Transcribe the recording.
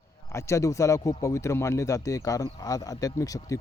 आजच्या दिवसाला खूप पवित्र मानले जाते, कारण आज आध्यात्मिक शक्ती.